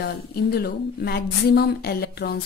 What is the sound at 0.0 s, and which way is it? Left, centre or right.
Speech, left.